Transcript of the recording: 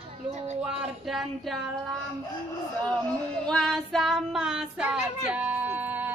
Luar dan dalam semua sama saja.